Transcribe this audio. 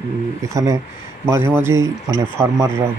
এখানে মাঝে মাঝেই মানে ফার্মাররা।